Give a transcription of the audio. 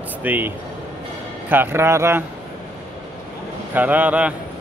It's the Carrara.